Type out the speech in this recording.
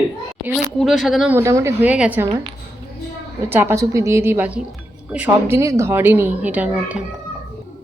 এখানে কুড়ো সাজানো মোটামুটি হয়ে গেছে আমার, চাপাচুপি দিয়ে দিই, বাকি সব জিনিস ধরেনি এটার মধ্যে।